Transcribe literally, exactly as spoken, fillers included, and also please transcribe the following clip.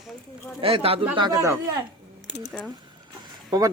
এই দাদুর টাকা দাও। দাও। বাবা।